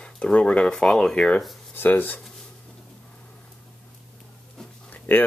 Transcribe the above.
The rule we're going to follow here says if